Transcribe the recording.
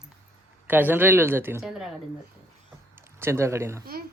काय जण रेल्वेला जातील? चंद्रागाडीन जाते. चंद्रागाडीनं.